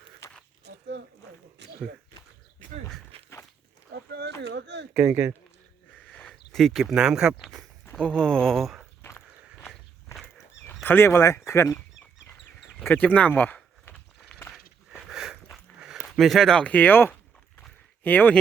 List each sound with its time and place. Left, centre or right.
5.0 s speech: right
6.2 s speech: centre
8.0 s speech: centre
9.0 s a sound: left
10.8 s speech: left
12.9 s speech: centre
15.1 s dog: centre
15.8 s a sound: centre
16.6 s speech: left